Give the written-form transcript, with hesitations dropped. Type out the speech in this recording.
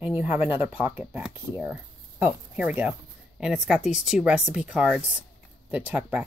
And you have another pocket back here. Oh, here we go. And it's got these two recipe cards that tuck back.